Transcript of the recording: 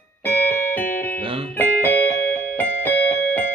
Then.